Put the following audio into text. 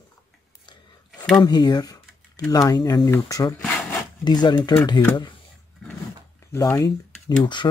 From here, line and neutral, these are entered here, line, neutral.